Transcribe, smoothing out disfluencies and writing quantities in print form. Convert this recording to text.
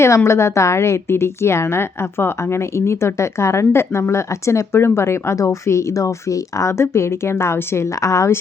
നമ്മളിതാ താഴെ എത്തിയിരിക്കുകയാണ്. അപ്പോൾ അങ്ങനെ ഇനി തൊട്ട് കറണ്ട് നമ്മൾ അച്ഛൻ എപ്പോഴും പറയും അത് ഓഫ് ചെയ്യ്, ഇത് ഓഫ് ചെയ്യ്, അത് പേടിക്കേണ്ട ആവശ്യമില്ല.